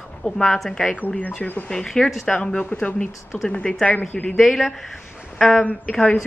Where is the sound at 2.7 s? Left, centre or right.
Left.